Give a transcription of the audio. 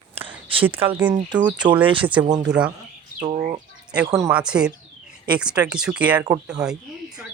শীতকাল কিন্তু চলে এসেছে বন্ধুরা, তো এখন মাছের এক্সট্রা কিছু কেয়ার করতে হয়।